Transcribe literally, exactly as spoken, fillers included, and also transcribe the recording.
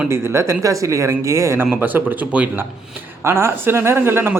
வேண்டியதில்லை. தென்காசியில் இறங்கியே நம்ம பஸ்ஸை பிடிச்சி போயிடலாம். ஆனால் சில நேரங்களில் நம்ம.